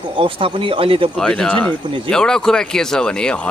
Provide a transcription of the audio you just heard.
अवस्था पनि अहिले त देखिन्छ नि पुण्यजी। एउटा कुरा के छ भने।